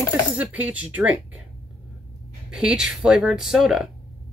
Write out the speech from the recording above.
This is a peach drink. Peach flavored soda.